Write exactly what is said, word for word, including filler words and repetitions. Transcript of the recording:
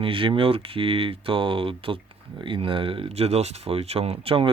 Ziemiórki, to, to inne dziadostwo i ciągle.